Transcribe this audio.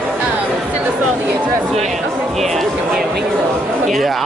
Send us all the address, right? Yeah, we can go. Yeah.